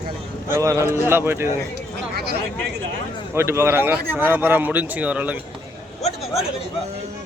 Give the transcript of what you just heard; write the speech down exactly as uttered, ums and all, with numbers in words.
வியாபாரம் நல்லா போயிட்டு இருக்குங்க. ஓட்டி பார்க்குறாங்க. வியாபாரம் முடிஞ்சுங்க ஓரளவுக்கு.